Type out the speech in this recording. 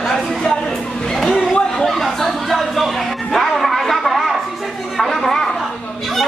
来是假日，因为国民党删除假日之后，来，我们喊下口号，喊下口号。